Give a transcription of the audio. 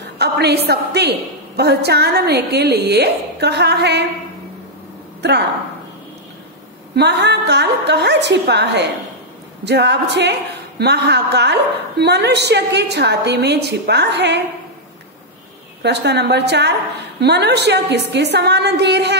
अपनी शक्ति पहचानने के लिए कहा है। 3, महाकाल कहाँ छिपा है? जवाब छे, महाकाल मनुष्य की छाती में छिपा है। प्रश्न नंबर 4, मनुष्य किसके समान धीर है?